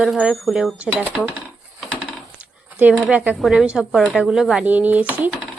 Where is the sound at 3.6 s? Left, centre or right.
Centre.